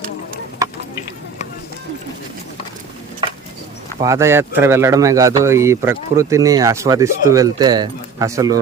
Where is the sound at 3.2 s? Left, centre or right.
Centre.